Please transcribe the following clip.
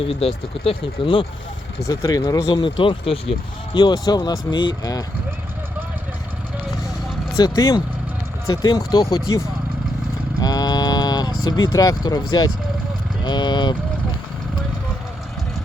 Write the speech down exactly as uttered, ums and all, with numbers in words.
Віддасть таку техніку, ну за три, на розумний торг теж є. І ось у нас мій. Е, це тим, це тим, хто хотів е, собі трактора взяти. Е,